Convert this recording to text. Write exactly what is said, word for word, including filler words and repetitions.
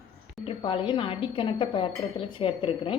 Litre பாலையும் நான் அடிக்கணத்தை பாத்திரத்தில் சேர்த்துருக்குறேன்.